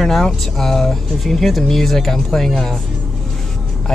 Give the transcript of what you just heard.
Out. If you can hear the music, I'm playing.